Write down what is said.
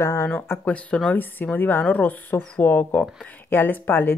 A questo nuovissimo divano rosso fuoco e alle spalle.